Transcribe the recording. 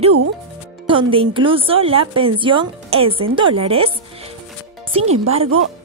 Perú, donde incluso la pensión es en dólares. Sin embargo,